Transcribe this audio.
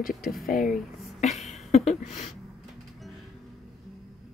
Allergic to fairies.